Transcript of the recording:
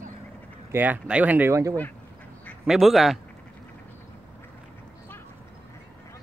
Kìa, đẩy Henry qua chút đi. Mấy bước à.